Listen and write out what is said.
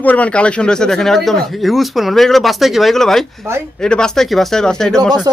পরিমাণ কালেকশন রয়েছে দেখেন, একদম হিউজ পরিমাণ। ভাই, এগুলো বাস্তায় কি ভাই? এগুলো ভাই? ভাই, এটা বাস্তায় কি? বাস্তায় বাস্তায় এটা।